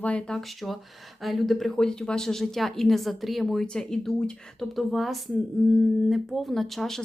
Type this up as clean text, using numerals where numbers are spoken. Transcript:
Буває так, що люди приходять у ваше життя і не затримуються, ідуть. Тобто у вас неповна чаша.